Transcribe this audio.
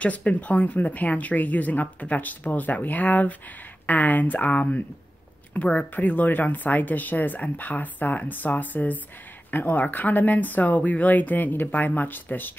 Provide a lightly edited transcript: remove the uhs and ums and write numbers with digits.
Just been pulling from the pantry, using up the vegetables that we have, and we're pretty loaded on side dishes and pasta and sauces and all our condiments, so we really didn't need to buy much this